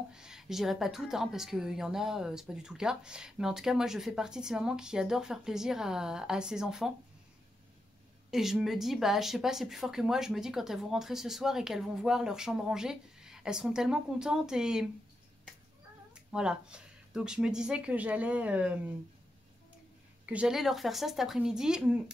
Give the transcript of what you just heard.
Je dirais pas toutes, hein, parce qu'il y en a, c'est pas du tout le cas. Mais en tout cas, moi, je fais partie de ces mamans qui adorent faire plaisir à ses enfants. Et je me dis, bah, je sais pas, c'est plus fort que moi. Je me dis, quand elles vont rentrer ce soir et qu'elles vont voir leur chambre rangée, elles seront tellement contentes et voilà. Donc je me disais que j'allais leur faire ça cet après-midi.